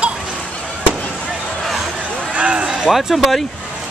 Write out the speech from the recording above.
Watch him, buddy.